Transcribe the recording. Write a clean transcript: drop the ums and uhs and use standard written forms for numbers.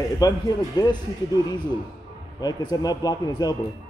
If I'm here like this, he could do it easily, right? Because I'm not blocking his elbow.